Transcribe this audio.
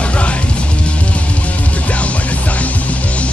Right. Down by the side.